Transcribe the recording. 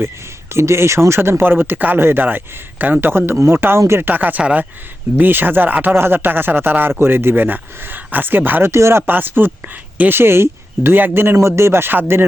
কিন্তু এই সংশোধন পরবর্তী কাল হয়ে দাঁড়ায়, কারণ তখন মোটা অঙ্কের টাকা ছাড়া 20,000 18,000 টাকা ছাড়া তারা আর করে দিবে না। আজকে ভারতীয়রা পাসপোর্ট এসেই 2-1 দিনের মধ্যেই বা 7 দিনের।